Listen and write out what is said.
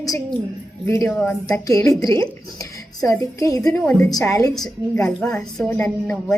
Challenging video ಅಂತ ಕೇಳಿದ್ರಿ. So ಅದಕ್ಕೆ ಇದನ್ನು ಒಂದು ಚಾಲೆಂಜಿಂಗ್ ಅಲ್ವಾ? ಸೊ ನನ್ನ.